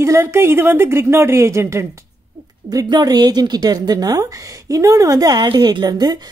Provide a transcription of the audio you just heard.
இதில் இருக்க இது வந்து கிரிக்னார்ட் ரியேஜென்ட் கிட்ட இருந்துன்னா, இன்னொன்று வந்து ஆல்டிஹைட்லேருந்து.